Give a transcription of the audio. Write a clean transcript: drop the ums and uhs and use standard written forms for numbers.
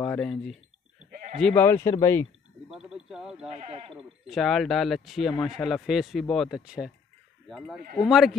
आ रहे हैं जी। जी बावल शेर भाई, चाल ढाल अच्छी है माशाल्लाह, फेस भी बहुत अच्छा है। उम्र।